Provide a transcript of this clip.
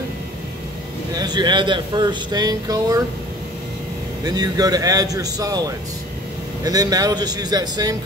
As you add that first stain color, then you go to add your solids. And then Matt will just use that same